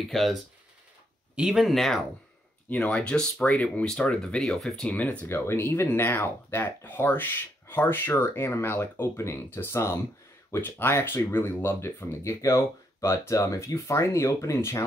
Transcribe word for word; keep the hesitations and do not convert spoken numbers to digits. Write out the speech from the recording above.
Because even now, you know, I just sprayed it when we started the video fifteen minutes ago, and even now, that harsh, harsher animalic opening to some, which I actually really loved it from the get-go, but um, if you find the opening challenging,